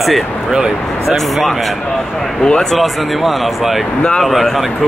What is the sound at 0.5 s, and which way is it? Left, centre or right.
Speech, centre.